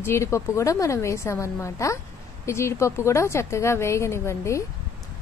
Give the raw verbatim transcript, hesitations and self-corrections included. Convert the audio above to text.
జీడిపప్పు కూడా మనం వేసామన్నమాట. ఈ జీడిపప్పు కూడా చక్కగా వేగనివ్వండి.